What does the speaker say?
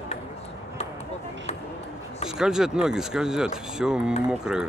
Скользят ноги, скользят, все мокрое.